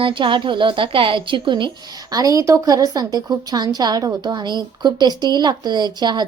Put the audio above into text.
चहा ठेवला होता काय चिकूनी आणि तो खरंच सांगते खूप छान चहा ठेवतो आणि खूप टेस्टीही लागतो त्याच्या.